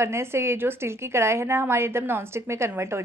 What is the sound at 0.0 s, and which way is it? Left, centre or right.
A woman's voice, right.